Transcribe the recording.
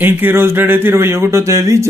ఇంక ఈ రోజు డేట్ అయితే 21వ తేదీ.